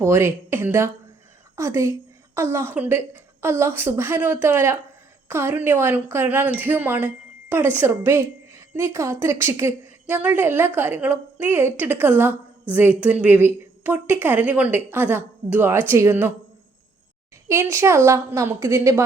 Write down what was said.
പോരെ? എന്താ? അതെ, അള്ളാഹുണ്ട്. അള്ളാഹു സുബ്ഹാനഹു വ തആല കാരുണ്യവാനും കരുണാനിധിയുമാണ്. പടച്ച റബ്ബേ, നീ കാത്തുരക്ഷിക്ക്. ഞങ്ങളുടെ എല്ലാ കാര്യങ്ങളും നീ ഏറ്റെടുക്കല്ല. സൈത്തൂൻ ബീവി പൊട്ടിക്കരഞ്ഞുകൊണ്ട് അതാ ദുആ ചെയ്യുന്നു. ഇൻഷാ അല്ലാ നമുക്കിതിന്റെ.